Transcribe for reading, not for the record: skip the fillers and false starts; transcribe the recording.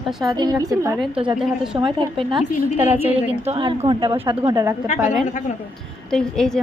বা সারাদিন রাখতে পারেন। তো যাদের হাতে সময় থাকবে না তারা চাইলে কিন্তু 8 ঘন্টা বা 7 ঘন্টা রাখতে পারেন। তো এই যে।